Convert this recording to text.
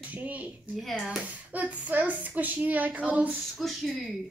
Squishy. Yeah. It's so squishy, like a little squishy.